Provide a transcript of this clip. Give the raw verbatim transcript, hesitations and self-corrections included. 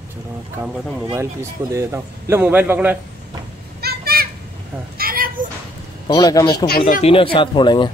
चलो एक काम करता हूँ, मोबाइल पीस को दे देता हूँ। लो मोबाइल पकड़ो। हाँ पकड़ो, काम इसको फोड़ता हूँ, तीनों एक साथ फोड़ेंगे।